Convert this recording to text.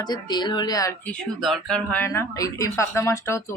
তেল হলে আর কিছু দরকার হয় না। এই পাবদা মাছটাও তো।